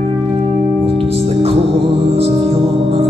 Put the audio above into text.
What was the cause of your mother?